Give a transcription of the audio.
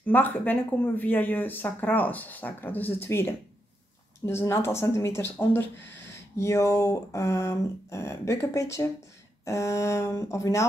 Mag binnenkomen via je sacralis chakra, dus de tweede. Dus een aantal centimeters onder jouw bukkenpitje of je.